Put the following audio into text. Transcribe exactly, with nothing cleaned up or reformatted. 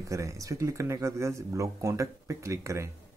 करें। इस पर क्लिक करने के बाद guys block contact पे क्लिक करें।